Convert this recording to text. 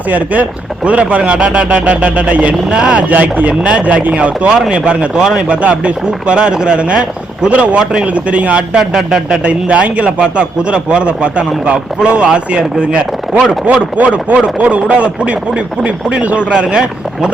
ஆசையா இருக்கு. குதிரை பாருங்க, அடா என்ன ஜாக்கி, என்ன ஜாக்கிங்க. அவர் தோரணையை பாருங்க, தோரணையை பார்த்தா அப்படியே சூப்பரா இருக்கிறாருங்க. குதிரை ஓட்டுறவங்களுக்கு தெரியுங்க. அட்டா, இந்த ஆங்கில பார்த்தா குதிரை போறதை பார்த்தா நமக்கு அவ்வளவு ஆசையா இருக்குதுங்க. போடு போடு போடு போடு போடு, விடாத, புடி புடி புடி புடின்னு சொல்றாருங்க.